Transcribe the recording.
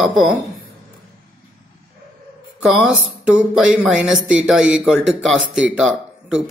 அப்போ cos 2 pi minus theta equal to cos theta. 2.